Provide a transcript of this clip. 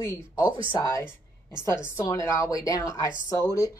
Oversized. Instead of sewing it all the way down, I sewed it.